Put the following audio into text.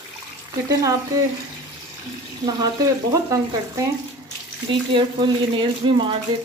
Kitten आपके नहाते हुए बहुत तंग करते हैं, बी केयरफुल, ये नेल्स भी मार देते।